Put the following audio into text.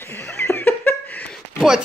But